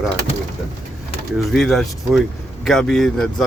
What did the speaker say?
Kurde. Już widać twój gabinet.